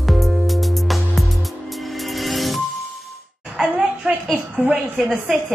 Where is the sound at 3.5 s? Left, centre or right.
Right.